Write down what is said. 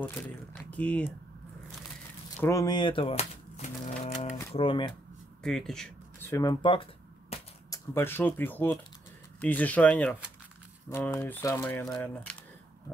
Вот такие. Кроме этого, кроме Keitech Swim Impact, большой приход Easy Shiner'ов. Ну и самые, наверное,